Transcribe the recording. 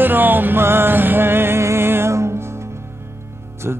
On my hands.